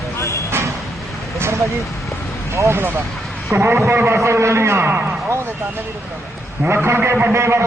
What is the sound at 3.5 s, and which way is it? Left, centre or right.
A man's voice, right.